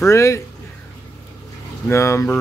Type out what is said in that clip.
8. Number